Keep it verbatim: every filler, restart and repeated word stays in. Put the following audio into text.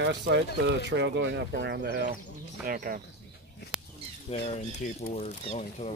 Site, the trail going up around the hill. Okay. There, and people were going to the